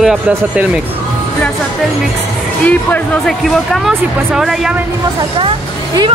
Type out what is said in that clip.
Era Plaza Telmex. Plaza Telmex. Y pues nos equivocamos y pues ahora ya venimos acá. Y